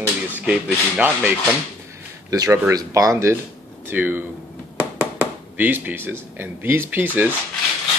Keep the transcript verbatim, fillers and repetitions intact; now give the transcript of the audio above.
The Escape, they do not make them. This rubber is bonded to these pieces, and these pieces